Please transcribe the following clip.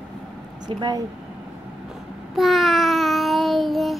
Say bye. Bye.